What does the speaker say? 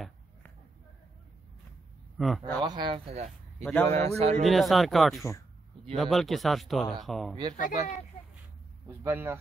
دینه سر کاټ شو، د بل کې سر شته دی. ښه. اوس بل.